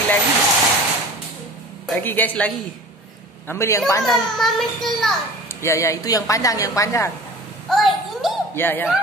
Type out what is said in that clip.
Lagi. Lagi guys, lagi. Ambil yang panjang. Mama telur. Ya, itu yang panjang, yang panjang. Oh, ini? Ya.